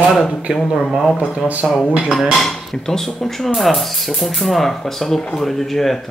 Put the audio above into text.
Do que é o normal para ter uma saúde, né? Então se eu continuar com essa loucura de dieta,